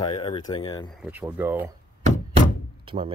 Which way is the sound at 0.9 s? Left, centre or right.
Centre.